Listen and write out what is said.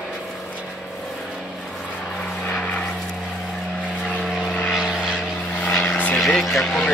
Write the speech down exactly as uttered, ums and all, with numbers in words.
Você vê que a cobertura